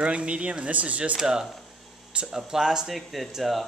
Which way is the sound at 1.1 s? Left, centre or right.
Centre.